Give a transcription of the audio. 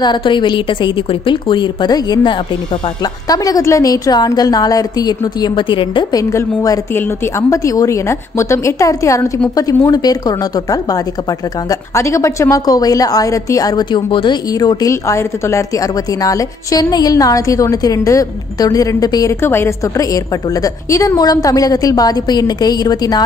சுகாதாரத்துறை வெளியிட்ட செய்திக்குறிப்பில் கூறியிருப்பது என்ன அப்படின்னு இப்ப பார்க்கலாம். தமிழகத்தில் நேற்று ஆண்கள் 4882, பெண்கள் 3751 என மொத்தம் 8633 பேர் கொரோனா தொற்றால் பாதிக்கப்பட்டிருக்காங்க. அதிகபட்சமா கோவையில் 1069, ஈரோட்டில் 1964, சென்னையில் 492 பேருக்கு வைரஸ் தொற்று ஏற்பட்டுள்ளது. இதன் மூலம் தமிழகத்தில் பாதிப்பு எண்ணிக்கை 24.